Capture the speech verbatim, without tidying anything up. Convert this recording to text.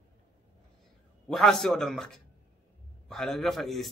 Waxaasi oo dhan marka waxaa lagaga faa'iidaystay.